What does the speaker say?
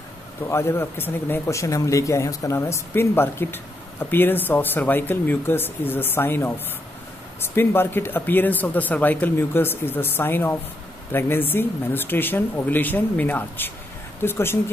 तो आज अब आपके सामने एक नया क्वेश्चन हम लेके आए हैं, उसका नाम है spinnbarkeit appearance of cervical mucus is the sign of. Spinnbarkeit appearance of the cervical mucus is the sign of pregnancy, menstruation, ovulation, menarche. तो इस क्वेश्चन की